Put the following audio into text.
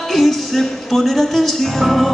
Quise poner atención.